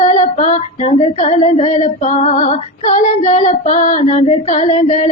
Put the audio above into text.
கலங்கலப்பா, நாங்க கலங்கலப்பா, கலங்கலப்பா, நாங்க கலங்கல.